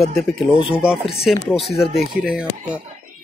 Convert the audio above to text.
गद्दे पे क्लोज होगा। फिर सेम प्रोसीजर देख ही रहे हैं आपका।